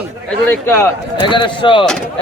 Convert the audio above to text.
1100।